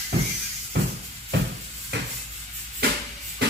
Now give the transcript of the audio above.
(no speech)